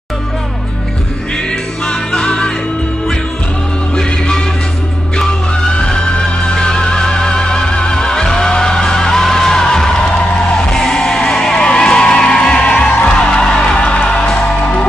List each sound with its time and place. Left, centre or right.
1.9 s music: centre
5.8 s music: centre